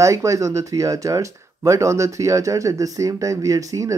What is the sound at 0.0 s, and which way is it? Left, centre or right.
Speech, right.